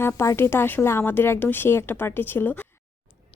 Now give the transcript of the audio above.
পার্টিটা আসলে আমাদের একদম সেই একটা পার্টি ছিল।